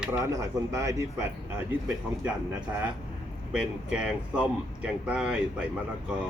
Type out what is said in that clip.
ร้านอาหารคนใต้ที่แฟลต21คลองจันทน์นะคะ เป็นแกงส้มแกงใต้ใส่มะละกอ